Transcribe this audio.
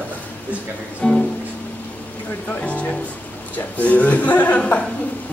This guy He already got his chips. Chips.